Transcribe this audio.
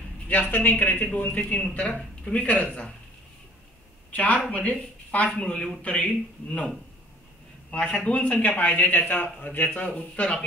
जास्त नाही करायचे, 2 ते 3 उत्तर तुम्ही करत जा. 4 मध्ये 5 मिळवले, उत्तर येईल 9. मग अशा दोन संख्या पाहिजे ज्याचं उत्तर आपल्याला.